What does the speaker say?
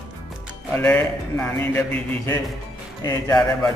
એટલે નાની ડબ્બી જે છે એ ચારે બાજુ.